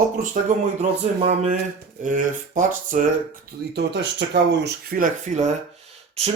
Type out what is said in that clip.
Oprócz tego, moi drodzy, mamy w paczce, i to też czekało już chwilę, chwilę, 3